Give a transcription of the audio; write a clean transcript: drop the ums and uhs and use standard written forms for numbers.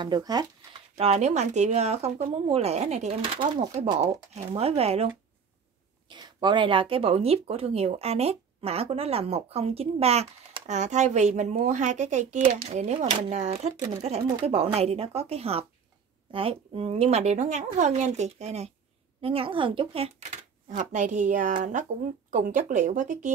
Được hết. Rồi nếu mà anh chị không có muốn mua lẻ này thì em có một cái bộ hàng mới về luôn. Bộ này là cái bộ nhíp của thương hiệu Anet, mã của nó là 1093. Thay vì mình mua hai cái cây kia thì nếu mà mình thích thì mình có thể mua cái bộ này thì nó có cái hộp. Đấy, nhưng mà điều nó ngắn hơn nha anh chị. Đây này, nó ngắn hơn chút ha. Hộp này thì nó cũng cùng chất liệu với cái kia.